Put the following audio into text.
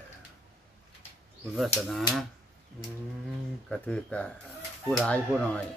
บุญวาสนา ก็ถือกะผู้หลายผู้น้อย